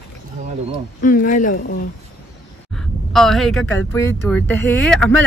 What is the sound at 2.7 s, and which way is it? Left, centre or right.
Speech, centre.